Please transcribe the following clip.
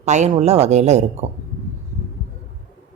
பயனுள்ள வகையில் இருக்கும்.